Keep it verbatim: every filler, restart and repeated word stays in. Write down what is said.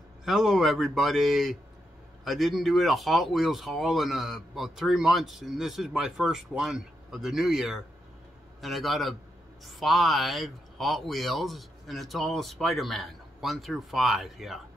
Hello everybody. I didn't do it a Hot Wheels haul in a, about three months, and this is my first one of the new year. And I got a five Hot Wheels, and it's all Spider-Man, one through five, yeah.